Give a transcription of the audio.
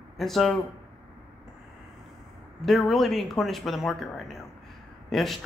And so they're really being punished by the market right now. They have